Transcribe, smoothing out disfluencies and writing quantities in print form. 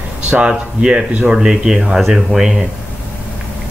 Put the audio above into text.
साथ ये एपिसोड लेके हाजिर हुए हैं।